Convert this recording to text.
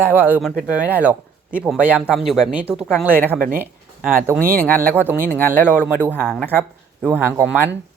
ได้ว่าเออมันเป็นไปไม่ได้หรอกที่ผมพยายามทำอยู่แบบนี้ทุกๆ ครั้งเลยนะครับแบบนี้ตรงนี้หนึ่งอันแล้วก็ตรงนี้หนึ่งอันแล้วเรามาดูหางนะครับ ดูหางของมัน